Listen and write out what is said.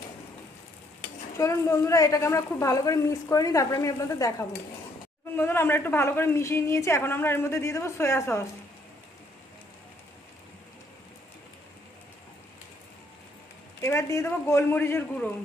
চলুন বন্ধুরা, এটাকে আমরা খুব ভালো করে মিক্স করে নিই, তারপরে আমি আপনাদের দেখাবো। এখন বন্ধুরা, আমরা একটু ভালো করে মিশিয়ে নিয়েছি। এখন আমরা এর মধ্যে দিয়ে দেবো সয়া সস। এবার দিয়ে দেবো গোলমরিচের গুঁড়ো।